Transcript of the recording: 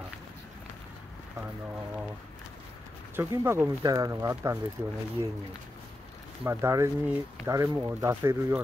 貯金箱みたいなのがあったんですよね、家に。まあ、誰も出せるよう。